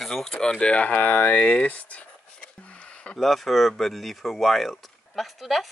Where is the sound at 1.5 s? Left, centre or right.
Left.